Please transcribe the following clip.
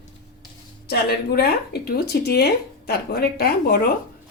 চালের গুঁড়া একটু ছিটিয়ে তারপর একটা বড়